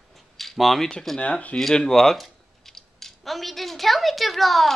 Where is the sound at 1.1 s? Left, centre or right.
Left.